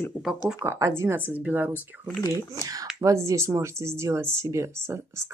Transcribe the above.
Упаковка 11 белорусских рублей. Вот здесь можете сделать себе.